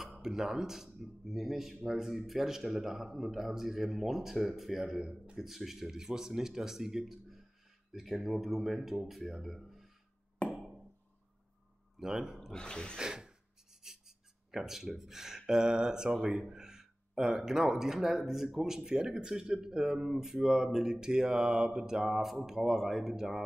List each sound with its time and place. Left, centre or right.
0.2 s a man's voice: centre
5.0 s speech: centre
5.4 s a man's voice: centre
12.0 s speech: centre
12.5 s a sound: centre
13.0 s speech: centre